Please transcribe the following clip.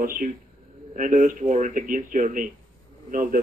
Lawsuit and arrest warrant against your name. Now the